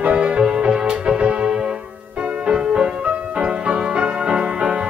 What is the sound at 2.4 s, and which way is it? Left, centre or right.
Music, centre.